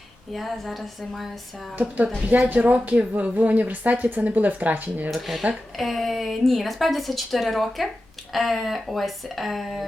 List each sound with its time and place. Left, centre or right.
0.3 s a woman's voice: centre
1.7 s speech: right
5.1 s a woman's voice: centre